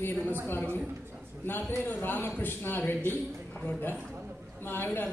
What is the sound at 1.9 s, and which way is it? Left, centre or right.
A man's voice, left.